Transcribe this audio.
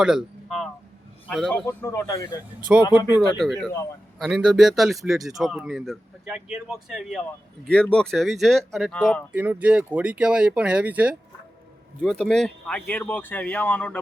Model. હા, આ 6 ફૂટનું rotavator છે. 6 ફૂટનું આમાં 42 રોટાવેટર. બ્લેડો આવવાની. આની અંદર 42 બ્લેડ છે 6 ફૂટની અંદર. પછી આ ગેર બોક્સ હેવી આવવાનું. ગેર બોક્સ હેવી છે અને ટોપ એનું જે ઘોડી કહેવાય એ પણ હેવી છે. જો તમે. આ ગેર બોક્સ હેવી આવવાનો.